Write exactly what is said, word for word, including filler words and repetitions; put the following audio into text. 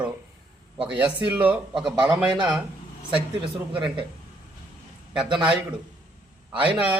ఒక ఎస్సీల్లో ఒక బలమైన శక్తి విశ్వరూప్ గారు అంటే పెద్ద నాయకుడు ఆయన.